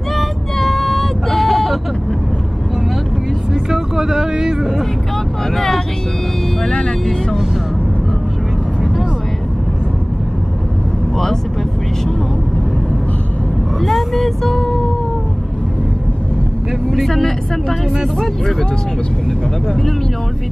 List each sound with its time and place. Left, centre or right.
0.1 s vehicle: centre
3.7 s a sound: centre
6.6 s vehicle: left
13.7 s vehicle: centre
17.1 s speech: centre